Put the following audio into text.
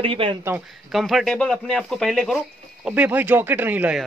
ही पहनता हूँ। कंफर्टेबल अपने आप को पहले करो। अबे भाई जैकेट नहीं लाया।